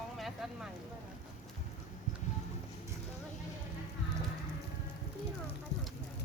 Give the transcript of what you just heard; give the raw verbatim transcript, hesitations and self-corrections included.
องแมสอันใหม่ด้วยนะ พี่น้องคะ